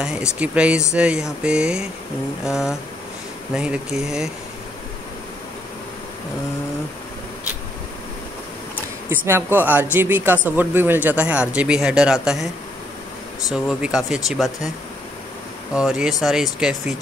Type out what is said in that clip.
है। इसकी प्राइस यहाँ पे नहीं लिखी है। इसमें आपको RGB का सपोर्ट भी मिल जाता है, RGB header आता है, सो वो भी काफ़ी अच्छी बात है। और ये सारे इसके फीचर।